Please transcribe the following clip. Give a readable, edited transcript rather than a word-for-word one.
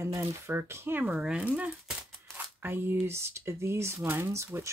And then for Cameron, I used these ones, which